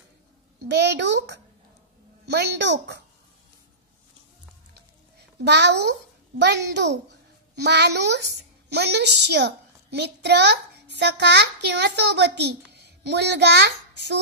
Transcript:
बेडूक, मंडूक. भाऊ, बंधू. माणूस, मनुष्य. मित्र, सखा किंवा सोबती. मुलगा.